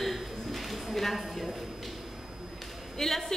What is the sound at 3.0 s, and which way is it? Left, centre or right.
Speech, centre.